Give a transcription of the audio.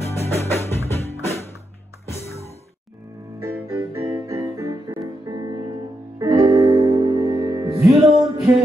You don't care.